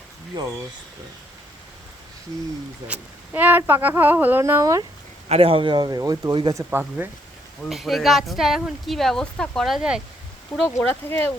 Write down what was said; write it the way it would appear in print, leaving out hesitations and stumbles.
কি অবস্থা, আর পাকা খাওয়া হলো না আমার। আরে হবে হবে, ওই তো ওই গাছে পাকবে। ওই উপরে এই গাছটা এখন কি ব্যবস্থা করা যায়, পুরো গোড়া থেকে।